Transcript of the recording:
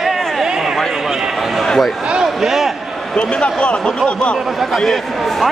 White. Yeah. Domina a bola, domina a bola. Aí.